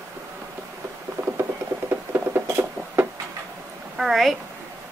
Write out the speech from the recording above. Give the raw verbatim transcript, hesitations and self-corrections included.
Alright.